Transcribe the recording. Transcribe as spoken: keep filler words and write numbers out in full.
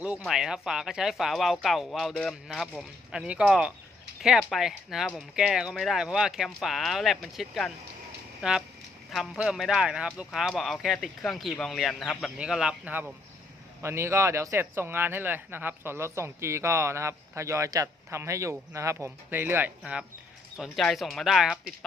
ลูกใหม่นะครับ ฝาก็ใช้ฝาวาล์วเก่าวาล์วเดิมนะครับผมอันนี้ก็แคบไปนะครับผมแก้ก็ไม่ได้เพราะว่าแคมฝาแลบมันชิดกัน นะครับทำเพิ่มไม่ได้นะครับ ลูกค้าบอกเอาแค่ติดเครื่องขี่ไปโรงเรียนนะครับ แบบนี้ก็รับนะครับผม วันนี้ก็เดี๋ยวเสร็จส่งงานให้เลยนะครับ ส่วนรถส่งจีก็นะครับทยอยจัดทำให้อยู่นะครับ ผมเรื่อยๆนะครับ สนใจส่งมาได้ครับติดต่อ